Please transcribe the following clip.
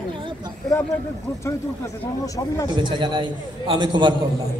এটা আপনার গ্রুপ ছবি তুলতেছে, সবই। শুভেচ্ছা জানাই আমি কুমার কল্যাণ।